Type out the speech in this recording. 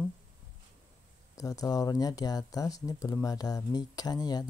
Tuh, telurnya di atas, ini belum ada mikanya ya.